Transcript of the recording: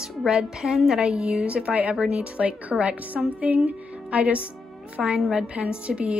Red pen that I use if I ever need to like correct something. I just find red pens to be